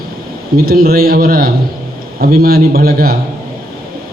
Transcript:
ಮಿಥುನ್ ರೈ ಅವರ ಅಭಿಮಾನಿ ಬಳಗ.